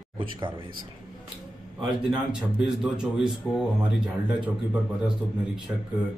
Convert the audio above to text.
कुछ कार्रवाई सर। आज दिनांक 26/2/24 को हमारी झालडा चौकी पर पदस्थ उप निरीक्षक